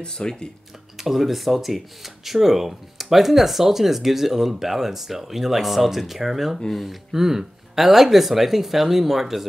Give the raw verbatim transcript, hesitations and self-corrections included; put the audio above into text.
Salty. A little bit salty. True. But I think that saltiness gives it a little balance though. You know, like um, salted caramel. Mm. Mm. I like this one. I think Family Mart does a